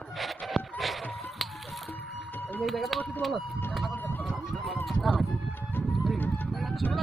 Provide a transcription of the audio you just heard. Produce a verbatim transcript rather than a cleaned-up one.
এই জায়গাতে বসে তো ভালো।